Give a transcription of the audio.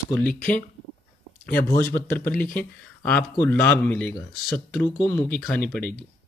इसको लिखें या भोजपत्र पर लिखें, आपको लाभ मिलेगा, शत्रु को मुंह की खानी पड़ेगी।